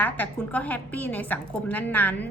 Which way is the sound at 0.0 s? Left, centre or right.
Centre.